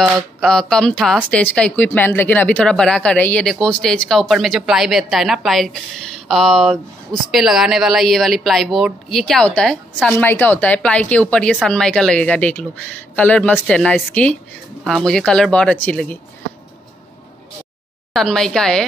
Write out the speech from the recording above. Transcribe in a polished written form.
कम था स्टेज का इक्विपमेंट, लेकिन अभी थोड़ा बड़ा कर रहे हैं। ये देखो स्टेज का ऊपर में जो प्लाई बैठता है ना, प्लाई उस पर लगाने वाला ये वाली प्लाईबोर्ड, ये क्या होता है, सनमाइका होता है। प्लाई के ऊपर ये सनमाइका लगेगा, देख लो कलर मस्त है ना इसकी। हाँ मुझे कलर बहुत अच्छी लगी, सनमाइका है।